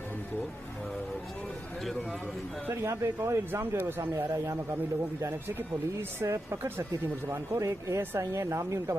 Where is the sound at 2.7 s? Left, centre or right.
Right.